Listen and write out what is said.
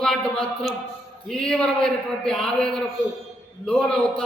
మాత్రం తీవ్రమైనటువంటి ఆవేదనకు లోనవుతా.